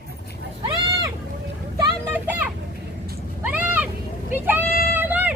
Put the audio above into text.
Parade सामने से parade पीछे मुड़।